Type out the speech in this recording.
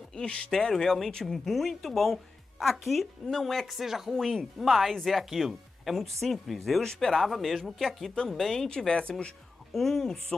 estéreo realmente muito bom. Aqui não é que seja ruim, mas é aquilo. É muito simples. Eu esperava mesmo que aqui também tivéssemos um som.